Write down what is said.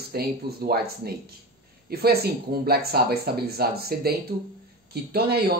Tempos do Whitesnake. E foi assim, com o Black Sabbath estabilizado e sedento, que Tony Iommi